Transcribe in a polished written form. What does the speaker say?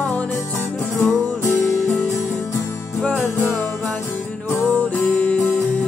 Wanted to control it, but love, I couldn't hold it.